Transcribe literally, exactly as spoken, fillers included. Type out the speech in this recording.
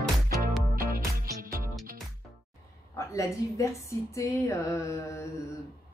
La diversité euh,